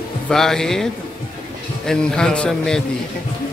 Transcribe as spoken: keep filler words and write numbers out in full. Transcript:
Vahid and Handsome Mehdi.